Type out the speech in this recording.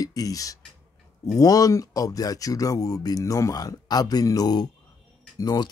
Is one of their children will be normal, having no.